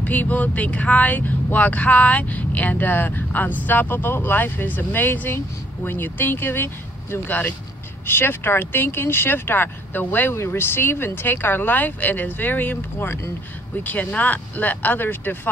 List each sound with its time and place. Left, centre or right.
0.0 s speech: left